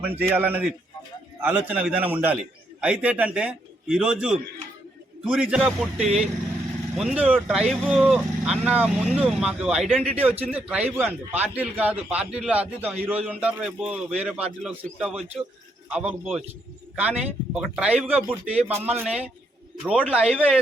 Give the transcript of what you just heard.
చేయాలన్నది ఆలోచన విధానం ఉండాలి. అయితే ఏంటంటే ఈరోజు టూరిజం పుట్టి ముందు ట్రైబ్ అన్న ముందు మాకు ఐడెంటిటీ వచ్చింది ట్రైబ్ అండి, పార్టీలు కాదు. పార్టీలు అతీతం. ఈ రోజు ఉంటారు, రేపు వేరే పార్టీలోకి షిఫ్ట్ అవ్వచ్చు, అవ్వకపోవచ్చు. కానీ ఒక ట్రైబ్గా పుట్టి మమ్మల్ని రోడ్లు హైవే.